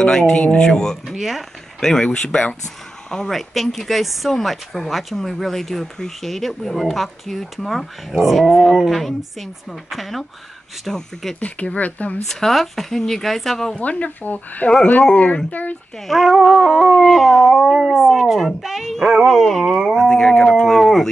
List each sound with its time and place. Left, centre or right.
0.0 s speech: centre
1.0 s speech: centre
1.8 s speech: centre
3.3 s speech: centre
11.3 s speech: left
12.3 s speech: centre
13.7 s speech: left
16.1 s speech: centre